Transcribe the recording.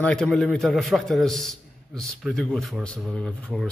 90mm refractor is pretty good for